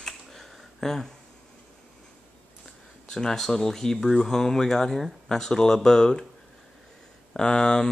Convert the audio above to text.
Yeah. It's a nice little Hebrew home we got here. Nice little abode.